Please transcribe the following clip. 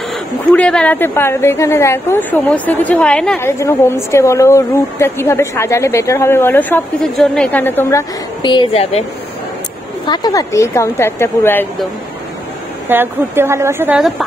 ঘুরে বেড়াতে পারবে। এখানে দেখো সমস্ত কিছু হয় না, তাদের জন্য হোমস্টে বলো, রুটটা কিভাবে সাজালে বেটার হবে বলো, সব কিছুর জন্য এখানে তোমরা পেয়ে যাবে। ফাটাফাটি এই কাউন্টারটা পুরো একদম। যারা ঘুরতে ভালোবাসে তারা তো।